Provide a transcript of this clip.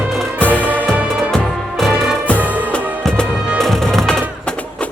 (no speech)